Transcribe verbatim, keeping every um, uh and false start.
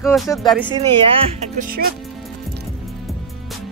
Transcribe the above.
Aku shoot dari sini ya. Aku shoot.